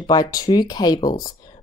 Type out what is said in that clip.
By two cables.